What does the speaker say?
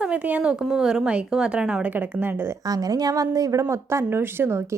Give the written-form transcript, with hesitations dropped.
സമയത്ത് ഞാൻ നോക്കുമ്പോൾ വെറും മൈക്ക് മാത്രമാണ് അവിടെ കിടക്കുന്നത് കണ്ടത്. അങ്ങനെ ഞാൻ വന്ന് ഇവിടെ മൊത്തം അന്വേഷിച്ച് നോക്കി.